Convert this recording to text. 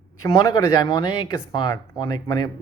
সে মনে করে যে আমি অনেক স্মার্ট, অনেক মানে।